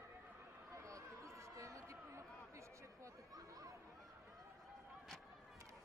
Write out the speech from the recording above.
А тук защо има диплома, като пише, че е платен?